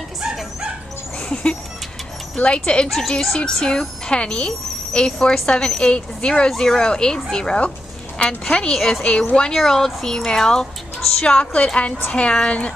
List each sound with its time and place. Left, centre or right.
1.3 s a woman's voice: centre
2.9 s a woman's voice: centre
4.1 s a woman's voice: centre
6.5 s a woman's voice: centre
9.5 s a woman's voice: centre
11.3 s a woman's voice: left